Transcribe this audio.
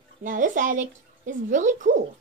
Now this attic is really cool.